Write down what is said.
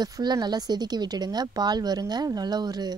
ஃபுல்லாக நல்லா செதுக்கி விட்டுடுங்க. பால் வருங்க. நல்லா ஒரு